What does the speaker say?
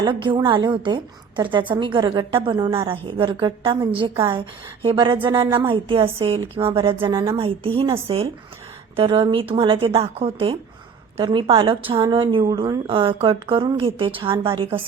पालक घेऊन आले होते, तर त्याचा मी गरगट्टा बनवणार आहे. गरगट्टा म्हणजे काय हे बऱ्याच जणांना माहिती असेल किंवा बऱ्याच जणांना माहितीही नसेल, तर मी तुम्हाला ते दाखवते. तर मी पालक छान निवडून कट करून घेते छान बारीक असं.